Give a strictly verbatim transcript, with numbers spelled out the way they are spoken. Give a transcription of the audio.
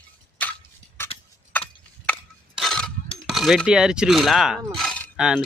வெட்டி அரிச்சிருவீங்களா? ஆ. அந்த.